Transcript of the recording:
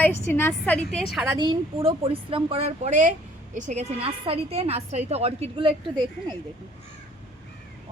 এসছি নার্সারিতে, সারাদিন পুরো পরিশ্রম করার পরে এসে গেছি নার্সারিতে। নার্সারিতে অর্কিডগুলো একটু দেখুন, এই দেখুন।